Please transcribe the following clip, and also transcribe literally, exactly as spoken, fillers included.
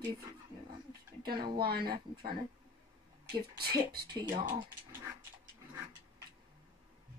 Do I don't know why on earth I'm trying to give tips to y'all.